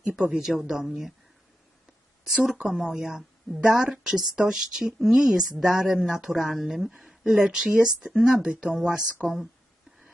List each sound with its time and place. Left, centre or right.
0.2 s a woman's voice: centre
2.4 s a woman's voice: centre